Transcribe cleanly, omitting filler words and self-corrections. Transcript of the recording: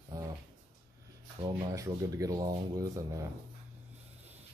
Real nice, real good to get along with, and.